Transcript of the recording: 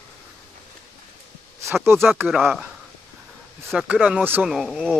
里桜、桜の園。